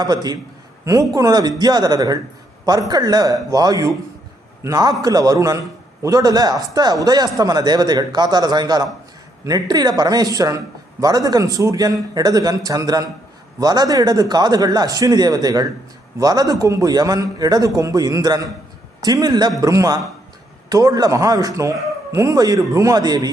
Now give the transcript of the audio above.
கணபதி, மூக்குனுல வித்யாதரர்கள், பற்களில் வாயு, நாக்கில் வருணன், உதடுல உதயஸ்தமன தேவதைகள் காத்தால சாயங்காலம், நெற்றியில பரமேஸ்வரன், வலது கண் சூரியன், இடது கண் சந்திரன், வலது இடது காதுகளில் அஸ்வினி தேவதைகள், வலது கொம்பு யமன், இடது கொம்பு இந்திரன், திமில்ல பிரம்மா, தோளில் மகாவிஷ்ணு, முன்வயிறு பூமாதேவி.